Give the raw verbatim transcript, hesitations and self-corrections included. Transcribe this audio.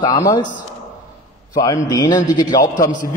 Damals, vor allem denen, die geglaubt haben, sie